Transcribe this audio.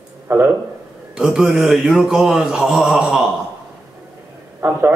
Hello? Purple unicorns, ha ha ha ha. I'm sorry?